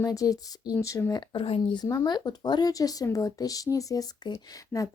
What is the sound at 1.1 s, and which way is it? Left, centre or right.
Speech, left.